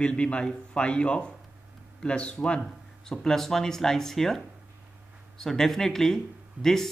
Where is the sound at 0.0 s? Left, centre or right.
Left.